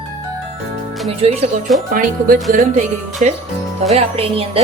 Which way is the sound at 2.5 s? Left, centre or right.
Right.